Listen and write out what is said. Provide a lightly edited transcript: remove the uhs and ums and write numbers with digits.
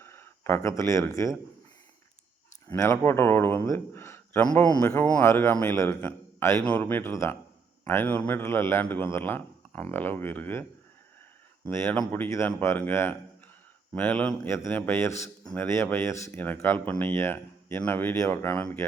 பக்கத்துலேயே இருக்குது. நிலக்கோட்டை ரோடு வந்து ரொம்பவும் மிகவும் அருகாமையில் இருக்கும். 500 மீட்ரு தான். 500 மீட்டரில் லேண்டுக்கு வந்துடலாம். அந்த அளவுக்கு இருக்குது. இந்த இடம் பிடிக்குதான்னு பாருங்கள். மேலும் எத்தனையோ பையர்ஸ், நிறைய பையர்ஸ் எனக்கு கால் பண்ணீங்க, என்ன வீடியோவை காணோன்னு.